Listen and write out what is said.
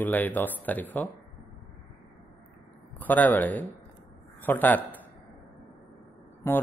ଜୁଲାଇ 10 ତାରିଖ ଖରାବେଳେ ହଠାତ୍।